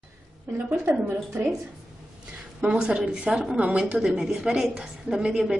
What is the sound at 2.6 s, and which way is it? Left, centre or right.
A woman's voice, centre.